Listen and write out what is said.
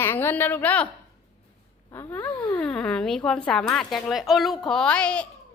หาเงินนะลูกเด้อ มีความสามารถจังเลย โอ้ ลูกคอย